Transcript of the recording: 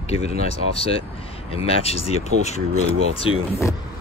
Give it a nice offset and matches the upholstery really well too.